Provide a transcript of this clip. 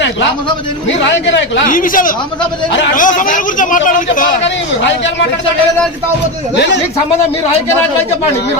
మీరు రాజకీయ నాయకులా? ఈ విషయాలు అరే, గ్రామ సభల గురించి మాట్లాడాలి కదా. కానీ రాజకీయాలు మాట్లాడతారు. మీకు సంబంధం, మీరు రాజకీయ నాయకులు అని చెప్పండి. మీరు.